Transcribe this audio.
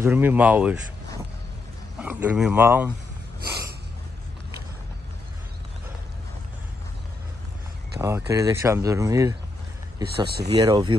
Dormi mal hoje. Dormi mal. Estava a querer deixar-me dormir e só se vier a ouvir.